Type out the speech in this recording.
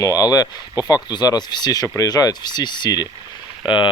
Але по факту зараз всі, що приїжджають, всі сірі.